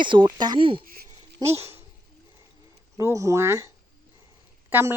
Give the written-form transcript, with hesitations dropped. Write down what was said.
สูตรกัน นี่ ดูหัว กำ